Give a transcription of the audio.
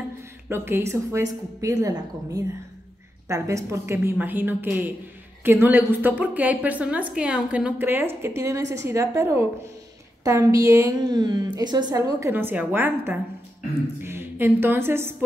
Lo que hizo fue escupirle la comida. Tal vez porque me imagino que no le gustó, porque hay personas que aunque no creas que tienen necesidad, pero también eso es algo que no se aguanta. Sí. Entonces,